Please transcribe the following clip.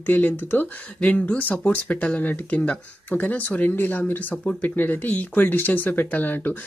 లెంత్తో రెండు సపోర్ట్స్ పెట్టాలన్నట్టు కింద, ఓకేనా. సో రెండు ఇలా మీరు సపోర్ట్ పెట్టినట్టయితే ఈక్వల్ డిస్టెన్స్లో పెట్టాలన్నట్టు.